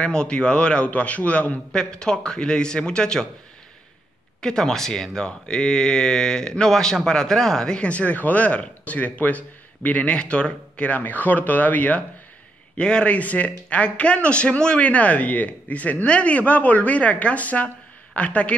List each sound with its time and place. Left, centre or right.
0.0 s speech: centre
1.7 s speech: centre
4.4 s speech: centre; by 12.0 s left
12.7 s a woman's voice: left